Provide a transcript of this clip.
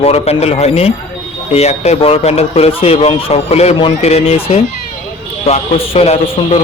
বড় প্যান্ডেল হয়নি, এই একটাই বড় প্যান্ডেল করেছে এবং সকলের মন কেড়ে নিয়েছে। তো আকর্ষণ এত সুন্দর।